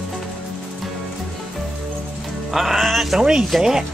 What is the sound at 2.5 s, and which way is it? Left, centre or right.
Music, centre.